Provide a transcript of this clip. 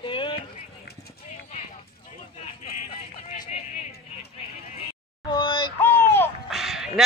Dude. Boy.